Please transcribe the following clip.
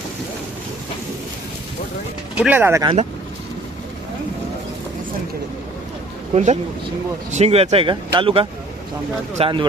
कुठला दादा कांदा? कोणता? शिंगव्याचा आहे का? तालुका चांदवड.